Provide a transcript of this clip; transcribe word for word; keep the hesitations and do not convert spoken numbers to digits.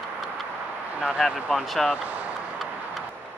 and not have it bunch up.